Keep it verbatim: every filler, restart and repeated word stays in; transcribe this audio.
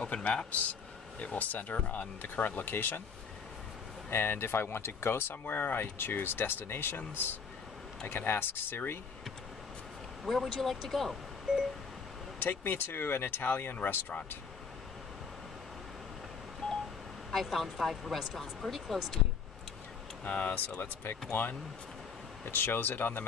Open Maps, it will center on the current location. And if I want to go somewhere, I choose destinations. I can ask Siri. Where would you like to go? Take me to an Italian restaurant. I found five restaurants pretty close to you. Uh, so let's pick one. It shows it on the